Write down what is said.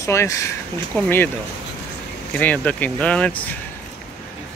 Opções de comida, ó. Que nem o Dunkin' Donuts.